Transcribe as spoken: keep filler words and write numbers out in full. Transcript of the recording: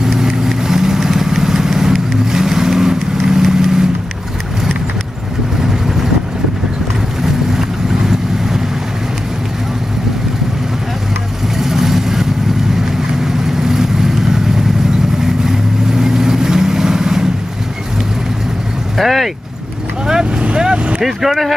Hey, he's gonna have.